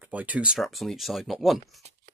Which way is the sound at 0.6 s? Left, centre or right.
Centre.